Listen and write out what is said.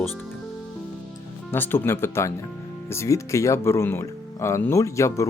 Доступі. Наступне питання. Звідки я беру 0? 0 я беру.